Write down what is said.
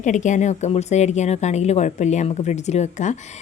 അടിക്കാനോ ഒക്കെ ബുൾസൈ അടിക്കാനോ ഒക്കെ ആണെങ്കിൽ കുഴപ്പമില്ല, നമുക്ക് ഫ്രിഡ്ജിൽ വെക്കാം.